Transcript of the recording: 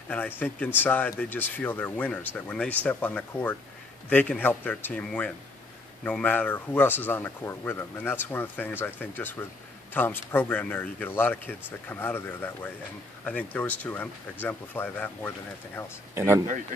And I think inside they just feel they're winners, that when they step on the court, they can help their team win, no matter who else is on the court with them. And that's one of the things I think just with Tom's program there, you get a lot of kids that come out of there that way. And I think those two exemplify that more than anything else. And are